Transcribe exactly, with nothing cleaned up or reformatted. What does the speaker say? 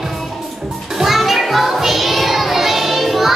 Wonderful feeling.